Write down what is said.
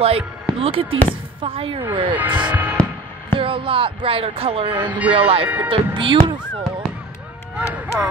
Like, look at these fireworks. They're a lot brighter color in real life, but they're beautiful.